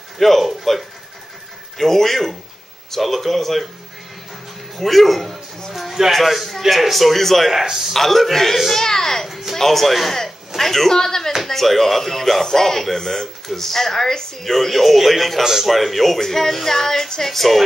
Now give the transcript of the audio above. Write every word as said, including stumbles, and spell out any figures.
Yo, like, yo, who are you? So I look up, I was like, who are you? Yes, Like, yes, so, so he's like, yes, I live yes. here. That. I was like, you do? I saw them in It's like, oh, I think you got a problem there, man, because At R C C. your, your old lady kind of invited me over here. Ten dollar ticket. So.